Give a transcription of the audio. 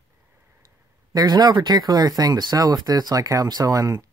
There's no particular thing to sew with this, like how I'm sewing